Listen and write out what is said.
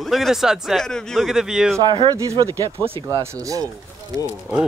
Look at the sunset. Look at the view. Look at the view. So I heard these were the Get Pussy glasses. Whoa, whoa.